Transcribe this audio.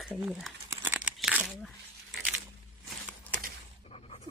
可以了，熟了。